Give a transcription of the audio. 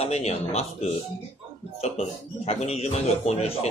ためにマスク、ちょっと120枚ぐらい購入して。